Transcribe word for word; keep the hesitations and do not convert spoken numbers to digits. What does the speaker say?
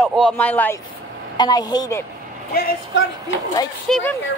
All my life, and I hate it. Yeah, it's funny. People Like, Steven?